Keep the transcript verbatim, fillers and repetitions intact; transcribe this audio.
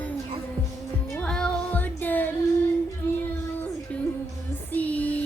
You hold you to see.